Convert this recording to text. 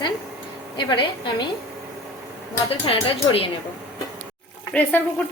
এবারে আমি ভাতের ফেনাটা ঝরিয়ে নেব। Pressure cooker.